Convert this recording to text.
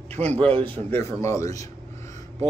Twin brothers from different mothers.